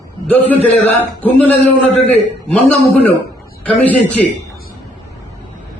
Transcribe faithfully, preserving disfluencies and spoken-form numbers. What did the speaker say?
దోచుకుని తెలియదా? కుందు నదిలో ఉన్నటువంటి మందు అమ్ముకున్నావు కమిషన్ ఇచ్చి.